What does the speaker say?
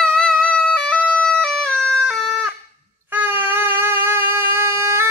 (no speech)